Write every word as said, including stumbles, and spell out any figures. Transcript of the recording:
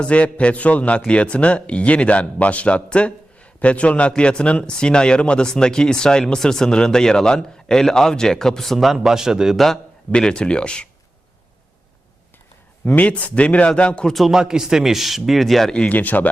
Gazze'ye petrol nakliyatını yeniden başlattı. Petrol nakliyatının Sina Yarımadası'ndaki İsrail-Mısır sınırında yer alan El Avce kapısından başladığı da belirtiliyor. MİT Demirel'den kurtulmak istemiş, bir diğer ilginç haber.